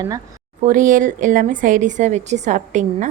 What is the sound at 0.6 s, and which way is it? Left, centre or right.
Speech, right.